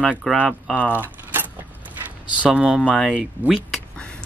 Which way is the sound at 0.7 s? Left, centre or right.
Left.